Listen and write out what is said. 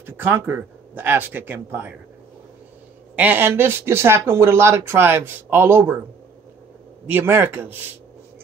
To conquer the Aztec Empire. And this happened with a lot of tribes all over the Americas.